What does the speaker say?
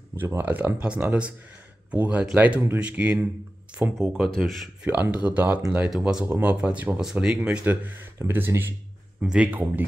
Muss ich aber halt anpassen alles, wo halt Leitungen durchgehen vom Pokertisch für andere Datenleitungen, was auch immer, falls ich mal was verlegen möchte, damit es hier nicht im Weg rumliegt.